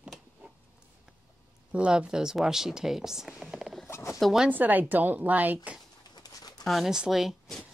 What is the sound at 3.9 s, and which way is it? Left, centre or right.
Zipper, left.